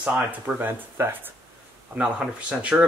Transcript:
Side to prevent theft. I'm not 100% sure.